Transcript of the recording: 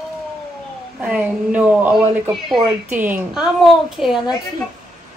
I know, our little poor thing. I'm okay, and that's it.